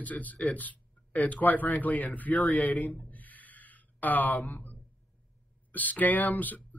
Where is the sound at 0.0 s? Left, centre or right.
Left.